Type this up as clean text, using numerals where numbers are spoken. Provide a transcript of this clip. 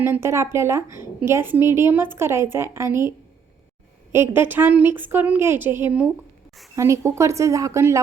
नंतर आपल्याला गॅस मीडियमच करायचा आहे आणि एकदा छान मिक्स करून घ्यायचे हे मूग आणि कुकरचं झाकण लावून.